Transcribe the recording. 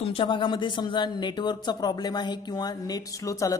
तुमच्या भागामध्ये समजा नेटवर्कचा प्रॉब्लेम आहे किंवा नेट स्लो चालत.